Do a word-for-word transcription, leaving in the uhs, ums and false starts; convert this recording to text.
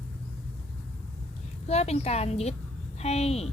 เพื่อเป็นการยึดให้